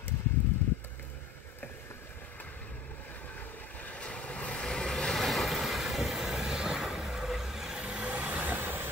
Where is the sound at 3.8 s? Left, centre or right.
Centre.